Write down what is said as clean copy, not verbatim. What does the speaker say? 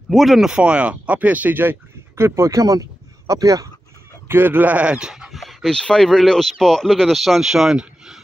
Wood on the fire. Up here, CJ. Good boy, come on. Up here. Good lad. His favourite little spot. Look at the sunshine.